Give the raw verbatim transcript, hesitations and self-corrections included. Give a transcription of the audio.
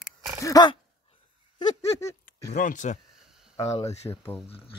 Ha! Gorące. Ale się.